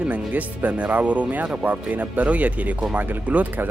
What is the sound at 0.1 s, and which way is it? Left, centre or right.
Speech, right.